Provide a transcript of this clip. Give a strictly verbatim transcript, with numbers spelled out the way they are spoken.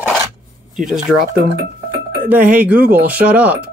You just drop them. Hey Google, shut up.